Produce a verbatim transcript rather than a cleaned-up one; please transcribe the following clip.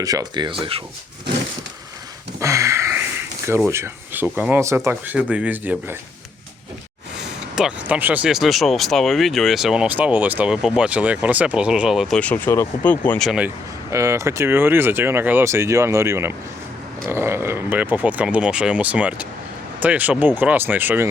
Перчатки я зайшов. Короче, сука, ну це так всюди, везде, блядь. Так, там зараз, якщо що, вставив відео, якщо воно вставилось, то ви побачили, як прицеп розгружали той, що вчора купив, кончений. Е, хотів його різати, а він оказався ідеально рівним. Е, бо я по фоткам думав, що йому смерть. Той, що був красний, що він.